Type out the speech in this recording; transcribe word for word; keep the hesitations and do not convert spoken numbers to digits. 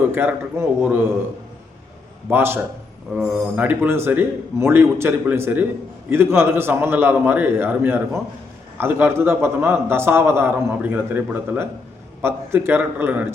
கேரக்டருக்கும் ஒவ்வொரு பாஷை, நடிப்புலையும் சரி, மொழி உச்சரிப்புலையும் சரி, இதுக்கும் அதுக்கும் சம்மந்தம் இல்லாத மாதிரி அருமையாக இருக்கும். அதுக்கு அடுத்ததாக பார்த்தோம்னா தசாவதாரம் அப்படிங்கிற திரைப்படத்தில் பத்து கேரக்டரில் நடிச்சு.